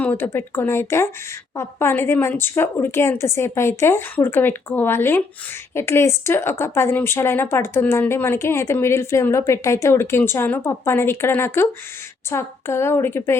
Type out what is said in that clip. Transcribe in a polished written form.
మూత పెట్టుకొని అయితే పప్పు అనేది మంచిగా ఉడికేంతసేపు అయితే ఉడకబెట్టుకోవాలి. అట్లీస్ట్ ఒక 10 నిమిషాలైనా పడుతుందండి మనకి. అయితే మిడిల్ ఫ్లేమ్లో పెట్టి అయితే ఉడికించాను. పప్పు అనేది ఇక్కడ నాకు చక్కగా ఉడికిపోయింది.